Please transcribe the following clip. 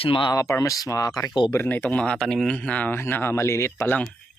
Mga ka-farmers, makaka-recover na itong mga tanim na maliliit pa lang.